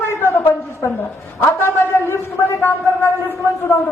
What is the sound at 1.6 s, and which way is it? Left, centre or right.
A man's voice, left.